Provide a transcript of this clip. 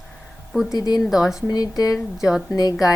প্রতিদিন 10 মিনিটের যত্নে গায়ে।